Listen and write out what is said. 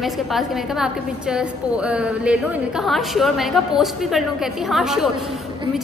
मैं इसके पास गई, मैंने कहा मैं आपके पिक्चर्स ले लूँ? इन्होंने कहा हाँ श्योर। मैंने कहा पोस्ट भी कर लूँ? कहती हाँ श्योर।